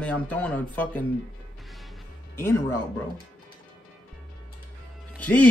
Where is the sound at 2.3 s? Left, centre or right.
Centre.